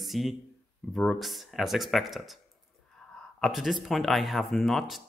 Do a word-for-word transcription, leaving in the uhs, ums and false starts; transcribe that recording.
See, works as expected. Up to this point, I have not